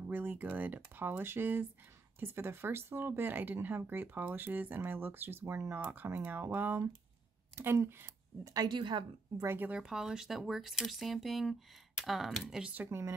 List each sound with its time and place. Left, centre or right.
0.1 s speech: right
8.5 s a woman's voice: right
9.7 s speech: centre